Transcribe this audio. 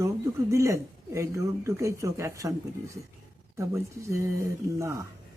Drop দুটো দিলেন, এই ড্রপ দুটোই চোখ অ্যাকশন করিয়েছে। তা বলছি যে না।